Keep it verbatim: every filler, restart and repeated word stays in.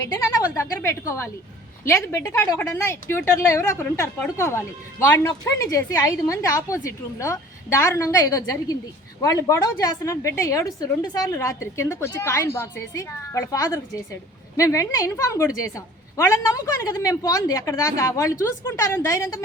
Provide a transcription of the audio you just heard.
బిడ్డనన్నా వాళ్ళ దగ్గర పెట్టుకోవాలి, లేదు బిడ్డకాడు ఒకడన్నా ట్యూటర్లో ఎవరో ఒకరు ఉంటారు, పడుకోవాలి. వాడిని ఒక్కడిని చేసి ఐదు మంది ఆపోజిట్ రూమ్లో దారుణంగా ఏదో జరిగింది. వాళ్ళు గొడవ చేస్తున్నారు, బిడ్డ ఏడుస్తూ రెండు సార్లు రాత్రి కిందకు వచ్చి కాయిన్ బాక్స్ వేసి వాళ్ళ ఫాదర్కి చేశాడు. మేము వెంటనే ఇన్ఫార్మ్ కూడా చేసాం. వాళ్ళని నమ్ముకోని కదా మేము పోంది ఎక్కడ దాకా, వాళ్ళు చూసుకుంటారని ధైర్యంతో.